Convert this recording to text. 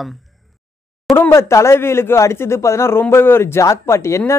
குடும்ப தலைவிகளுக்கு அடிச்சது பார்த்தீங்கன்னா ரொம்பவே ஒரு ஜாக்பாட். என்ன.